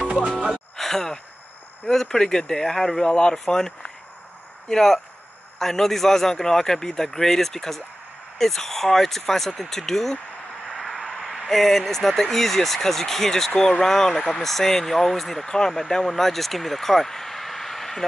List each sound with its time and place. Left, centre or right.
0.1 s speech: right
0.7 s a sound: centre
1.9 s a man's voice: centre